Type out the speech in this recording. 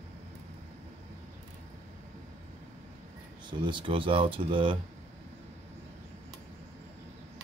So this goes out to the